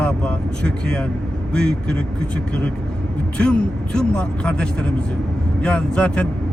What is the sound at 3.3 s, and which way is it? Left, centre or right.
Speech, centre.